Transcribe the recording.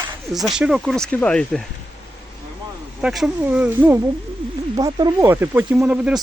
За широко розкидаєте. Так, щоб ну, бо багато роботи, потім воно буде.